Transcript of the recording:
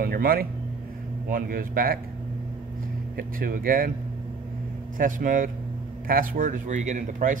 Your money. One goes back. Hit 2 again. Test mode. Password is where you get into price.